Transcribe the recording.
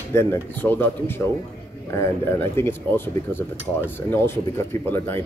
Then nag-sold out yung show. And I think it's also because of the cause and also because people are dying.